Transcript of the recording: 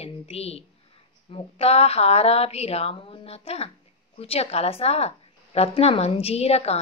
ముక్తాహారాభిరామోన్నత కుచ కలస రత్నమంజీరకాంతి.